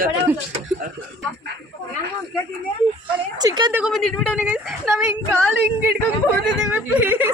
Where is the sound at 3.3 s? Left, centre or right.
Centre.